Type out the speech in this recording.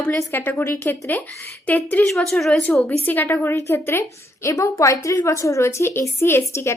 ক্যাটাগরির ক্ষেত্রে, 33 বছর রয়েছে ওবিসি ক্যাটাগরির ক্ষেত্রে এবং 35 বছর রয়েছে এসসি এসটি।